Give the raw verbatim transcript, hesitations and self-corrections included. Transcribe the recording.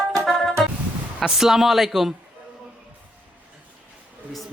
আসসালামু আলাইকুম।